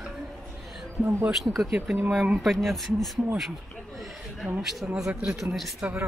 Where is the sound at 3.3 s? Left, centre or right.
Centre.